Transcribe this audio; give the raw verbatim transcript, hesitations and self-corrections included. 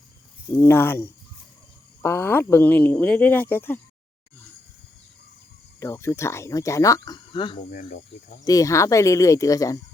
นั่น ปาดเบิ่งนี่นี่ได้ได้ได้จ้ะท่าน ดอกสุดท้ายเนาะจ้ะเนาะ โมเมนดอกสุดท้าย ตีหาไปเรื่อยๆเตือสัน